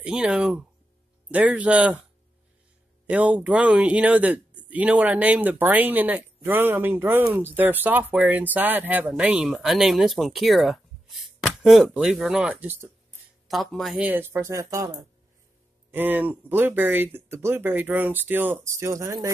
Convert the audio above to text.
You know, there's the old drone. You know what I named the brain in that drone? I mean, drones, their software inside have a name. I named this one Kira. Believe it or not, just the top of my head, it's the first thing I thought of. And Blueberry, the Blueberry drone still I